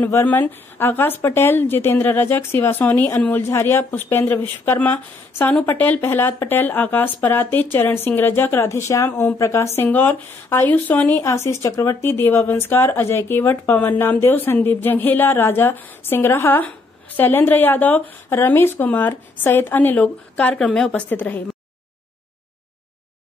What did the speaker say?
वर्मन, आकाश पटेल, जितेंद्र रजक, शिवा सोनी, अनमोल झारिया, पुष्पेंद्र विश्वकर्मा, सानू पटेल, प्रहलाद पटेल, आकाश पराते, चरण सिंह रजक, राधेश्याम, ओम प्रकाश सिंगौर, आयुष सोनी, आशीष चक्रवर्ती, देवा वंशकार, अजय केवट, पवन नामदेव, संदीप जंघेला, राजा सिंगराहा, शैलेंद्र यादव, रमेश कुमार सहित अन्य लोग कार्यक्रम में उपस्थित रहे।